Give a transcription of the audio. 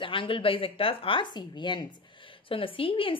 Angle bisectors or cevians. So இந்த cevian.